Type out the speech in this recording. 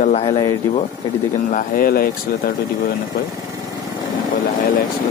লাহে লাহে এৰি দিব। এৰি দি কিনে লাহে লাহে এক্সেলেটাৰটো দিব, এনেকৈ এনেকৈ লাহে লাহে।